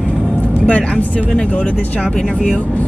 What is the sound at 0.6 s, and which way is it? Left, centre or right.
Speech, left.